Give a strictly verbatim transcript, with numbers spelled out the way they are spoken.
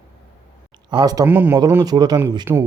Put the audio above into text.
ఆ స్తంభం మొదలును చూడటానికి విష్ణువు.